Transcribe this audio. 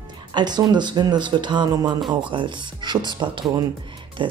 Als Sohn des Windes wird Hanuman auch als Schutzpatron des